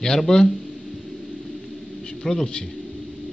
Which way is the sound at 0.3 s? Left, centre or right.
Centre.